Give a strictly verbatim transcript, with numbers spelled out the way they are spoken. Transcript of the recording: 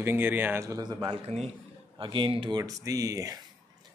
Living area as well as the balcony, again towards the.